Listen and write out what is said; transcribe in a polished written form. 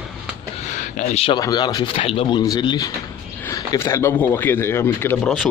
يعني الشبح بيعرف يفتح الباب وينزل لي، يفتح الباب وهو كده يعمل كده براسه.